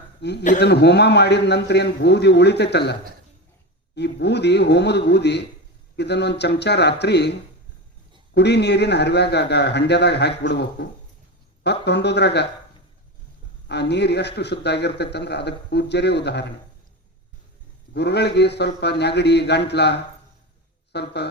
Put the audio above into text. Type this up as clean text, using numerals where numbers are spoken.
ಇದನ್ನು ಹೋಮ ಮಾಡಿದ ನಂತರ ಏನು ಬೂದಿ ಉಳಿತೈತಲ್ಲ, ಈ ಬೂದಿ, ಹೋಮದ ಬೂದಿ, ಇದನ್ನೊಂದು ಚಮಚ ರಾತ್ರಿ ಕುಡಿ ನೀರಿನ ಹರಿವ್ಯಾಗ ಹಂಡ್ಯದಾಗ ಹಾಕಿ ಬಿಡ್ಬೇಕು. ಹೊತ್ತು ಹೊಂಡೋದ್ರಾಗ ಆ ನೀರು ಎಷ್ಟು ಶುದ್ಧ ಆಗಿರ್ತೈತೆ ಅಂದ್ರೆ ಅದಕ್ಕೆ ಪೂಜ್ಯರೇ ಉದಾಹರಣೆ. ಗುರುಗಳಿಗೆ ಸ್ವಲ್ಪ ನೆಗಡಿ, ಗಂಟ್ಲ ಸ್ವಲ್ಪ.